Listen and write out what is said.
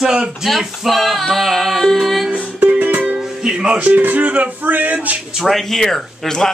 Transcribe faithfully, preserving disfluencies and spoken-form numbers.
Of defun. He motioned to the fridge. It's right here. There's lots.